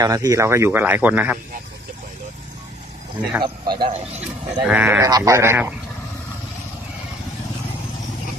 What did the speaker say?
จ้าหน้าที่เราก็อยู่กันหลายคนนะครับ นี่นะครับ ไปได้ เยอะนะครับ